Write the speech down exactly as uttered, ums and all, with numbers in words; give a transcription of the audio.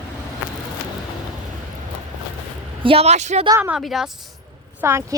Yavaşladı ama biraz sanki.